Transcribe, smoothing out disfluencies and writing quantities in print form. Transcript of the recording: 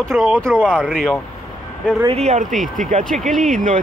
Otro barrio. Herrería artística. Che, qué lindo.